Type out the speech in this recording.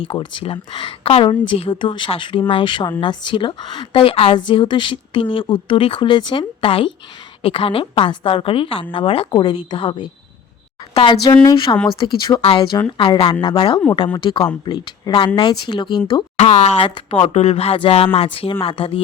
করছিলাম, কারণ যেহেতু শাশুড়ি মায়ের সন্ন্যাস ছিল, তাই আজ যেহেতু তিনি উত্তরই খুলেছেন, তাই এখানে পাঁচ তরকারি রান্নাবাড়া করে দিতে হবে। তার জন্যই সমস্ত কিছু আয়োজন আর রান্নাবাড়াও মোটামুটি কমপ্লিট। রান্নায় ছিল কিন্তু ভাত, পটল ভাজা, মাছের মাথা দিয়ে।